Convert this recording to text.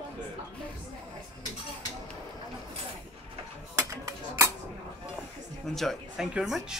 Enjoy. Thank you very much.